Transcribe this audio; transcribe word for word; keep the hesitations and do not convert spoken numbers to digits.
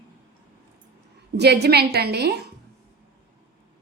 Judgement అండి.